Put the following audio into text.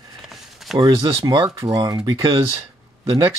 Or is this marked wrong? Because the next